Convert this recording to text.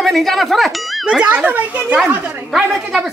मैं नहीं जाना सर। मैं जात हूँ मइके नहीं। काय मइके जाबे?